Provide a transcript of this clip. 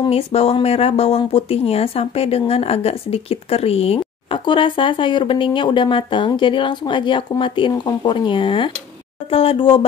Tumis bawang merah, bawang putihnya sampai dengan agak sedikit kering. Aku rasa sayur beningnya udah mateng, jadi langsung aja aku matiin kompornya. Setelah dua